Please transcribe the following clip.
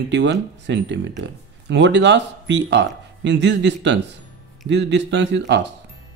21 centimeter. And what is asked? PR means this distance. This distance is asked.